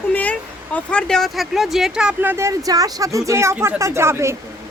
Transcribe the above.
রকমের অফার দেওয়া থাকলো, যেটা আপনাদের যার সাথে যে অফারটা যাবে।